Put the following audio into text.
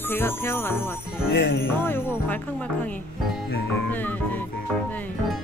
되어가는 것 같아요. 예. 요거 말캉말캉해. 예. 네.